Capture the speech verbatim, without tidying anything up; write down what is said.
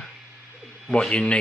What you need.